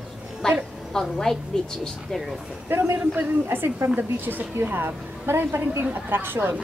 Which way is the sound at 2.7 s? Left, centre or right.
Right.